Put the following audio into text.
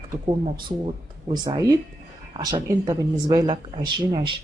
تكون مبسوط وسعيد، عشان انت بالنسبة لك 2020.